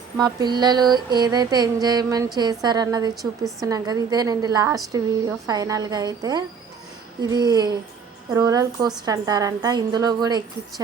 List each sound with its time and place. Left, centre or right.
0.2 s mantra: centre